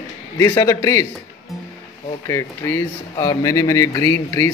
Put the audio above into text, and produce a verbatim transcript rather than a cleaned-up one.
These are the trees. Okay, trees are many, many green trees.